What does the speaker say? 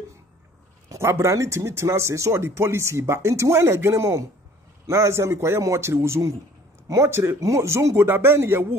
Kwabrane tumi tena ase sɛ ɔde policy ba. Nti wɔn na ɛdwene ma wɔn. Na sɛ mekɔyɛ mɔkyere wɔ Zongo. Mɔkyere mo Zongo da bɛn ne yɛwo.